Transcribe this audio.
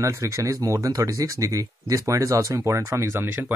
Friction is more than 36 degree. This point is also important from examination point.